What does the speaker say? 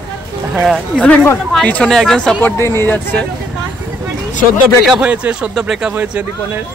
হ্যাঁ, পিছনে একজন সাপোর্ট দিয়ে নিয়ে যাচ্ছে। সদ্য ব্রেকআপ হয়েছে, সদ্য ব্রেকআপ হয়েছে দীপনের।